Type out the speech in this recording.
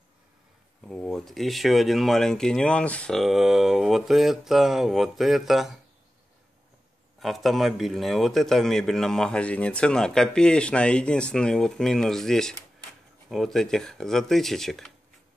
Вот. Еще один маленький нюанс. Вот это, вот это автомобильные. Вот это в мебельном магазине. Цена копеечная. Единственный вот минус здесь вот этих затычечек.